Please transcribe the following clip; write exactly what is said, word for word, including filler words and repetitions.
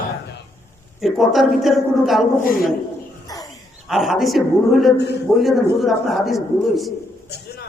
এ কথার ভিতরে কোনো গালগোপন নাই। আর হাদিসে ভুল হইলে বললে দেন, হুজুর আপনার হাদিস ভুল হয়েছে।